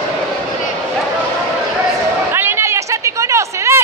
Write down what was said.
Dale, Nadia, ya te conoce, dale.